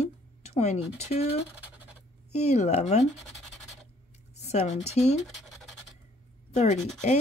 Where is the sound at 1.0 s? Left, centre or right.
Left.